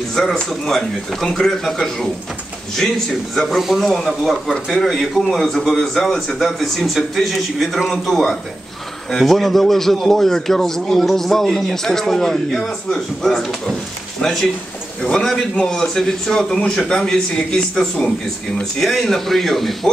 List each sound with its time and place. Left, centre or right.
0.1 s speech: centre